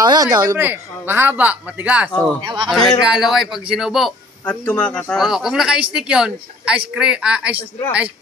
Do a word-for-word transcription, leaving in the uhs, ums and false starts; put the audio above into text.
Ayan, Siyempre, mahaba, matigas. Oh. Oh, naglalaway pag sinubo. At kumakata. Oh, kung naka-stick yon, ice cream, ah, ice, ice.